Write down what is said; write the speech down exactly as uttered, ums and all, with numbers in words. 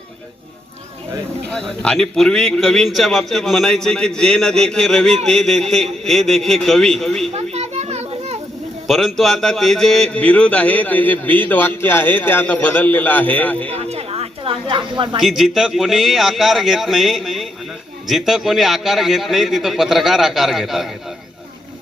आणि पूर्वी कवींच्या बाबतीत म्हणायचे की जे न देखे रवी ते देखे ते देखे कवी. परंतु आता ते जे बिरुद आहे, ते जे बीद वाक्य आहे, ते आता बदललेलं आहे की जिथं कोणी आकार घेत नाही, जिथं कोणी आकार घेत नाही, तिथं पत्रकार आकार घेतात.